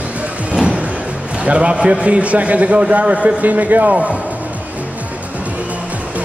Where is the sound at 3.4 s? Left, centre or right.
Right.